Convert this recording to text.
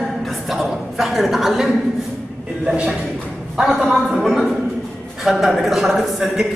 كاستعراض. فإحنا نتعلم الشكلين. أنا طبعا زي ما قلنا خدنا قبل كده حركة ال side kick.